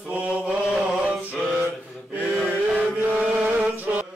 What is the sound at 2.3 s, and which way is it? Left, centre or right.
Chant, centre.